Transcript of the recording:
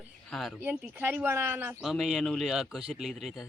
સારું. એને ભિખારી બનાવવાના છે. અમે એનું લે આ કશીટ લીધી રીતે.